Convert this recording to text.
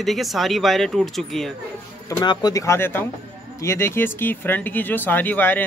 देखिए सारी वायरें टूट चुकी हैं, तो मैं आपको दिखा देता हूँ। ये देखिए इसकी फ्रंट की जो सारी वायरें।